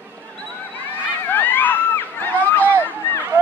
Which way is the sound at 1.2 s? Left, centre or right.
Left.